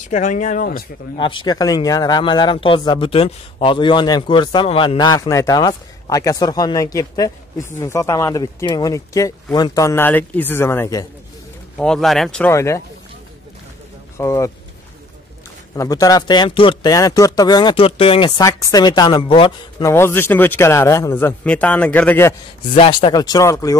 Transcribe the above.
Обшивка qilingan yo'qmi? Обшивка qilingan, ramalar ham toza, butun. Hozir u yonni ham ko'rsam va narxini aytamiz. Aka Surxondan kelibdi, Isuzu'ni sotaman deb 2012 10 tonnalik Isuzu mana aka. Oldilari ham chiroyli. Xo'p. Mana bu tarafda ham 4 ta, yana 4 ta bu yonga, 4 ta u yonga 8 ta metani bor. Mana воздушный bochkalari, metani girdiga zashta qilib chiroyli qilib.